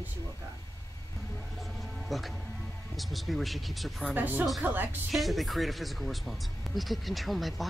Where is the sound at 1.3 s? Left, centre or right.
Centre.